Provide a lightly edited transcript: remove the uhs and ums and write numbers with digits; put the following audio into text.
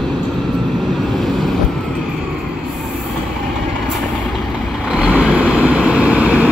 (no speech)